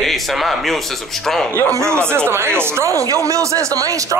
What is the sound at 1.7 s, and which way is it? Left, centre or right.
Speech, right.